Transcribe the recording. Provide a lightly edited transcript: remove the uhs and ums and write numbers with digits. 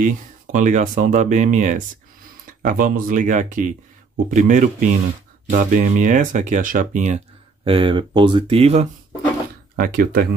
Com a ligação da BMS. Vamos ligar aqui o primeiro pino da BMS, aqui a chapinha positiva, aqui o terminal.